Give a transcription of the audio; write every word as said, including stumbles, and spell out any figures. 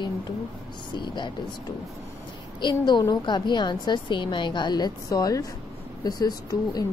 Into c, that is two. इन दोनों का भी आंसर सेम आएगा। Let's solve. This is two.